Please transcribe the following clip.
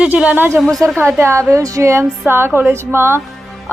જિલ્લાના જંબુસર ખાતે આવેલ જેએમ શાહ કોલેજમાં.